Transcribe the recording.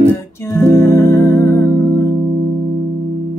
Again.